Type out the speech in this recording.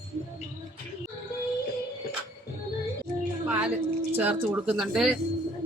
പാല് ചേർത്ത് കൊടുക്കുന്നുണ്ട്.